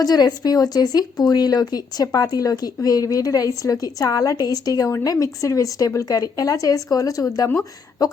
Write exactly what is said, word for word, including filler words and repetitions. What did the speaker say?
రోజు రెసిపీ వచ్చేసి పూరీలోకి, చపాతీలోకి, వేడి వేడి రైస్లోకి చాలా టేస్టీగా ఉండే mixed vegetable curry ఎలా చేసుకోవాలో చూద్దాము. ఒక.